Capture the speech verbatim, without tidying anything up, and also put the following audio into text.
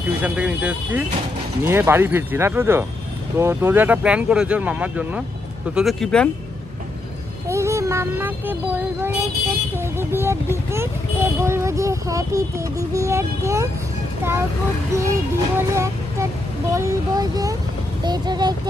Tuition থেকে নিতে এসেছি, নিয়ে বাড়ি ফিরছি না তোজো? তো তোজো একটা প্ল্যান করেছে ওর মামার জন্য। তো তোজো কি প্ল্যান? এই যে মাম্মাকে বলবো একটা টেডি বিয়ার দিতে, বলবো যে happy teddy bear day. তারপর দিয়ে দিব একটা, বলবো যে ভেতরে একটা।